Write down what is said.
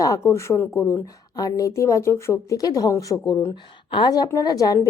আকর্ষণ করুন আর নেতিবাচক শক্তিকে ধ্বংস করুন। আজ আপনারা জানবেন।